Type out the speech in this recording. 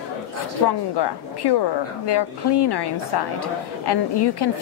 Stronger, purer, they are cleaner inside, and you can